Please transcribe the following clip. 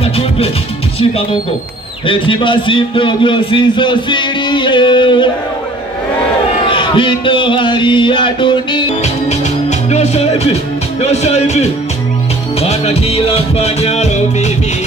Tupe shika Mungu. Eti basi mdogo sizo sirie, ndo hali ya dunia. Nyosha hivi, nyosha hivi, maana kila mfanyalo mimi.